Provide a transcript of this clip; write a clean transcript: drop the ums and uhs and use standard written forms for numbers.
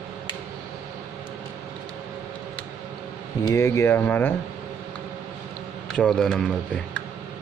ये गया हमारा 14 नंबर पे।